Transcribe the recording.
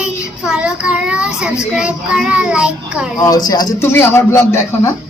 Follow করো, subscribe করো, like করো। আচ্ছা, তুমি আমার ব্লগ দেখো না?